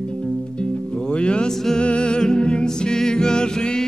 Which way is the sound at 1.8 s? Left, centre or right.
Centre.